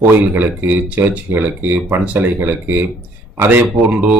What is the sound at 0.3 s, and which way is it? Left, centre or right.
Speech, right.